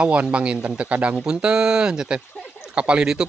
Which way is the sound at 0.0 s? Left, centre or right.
Right.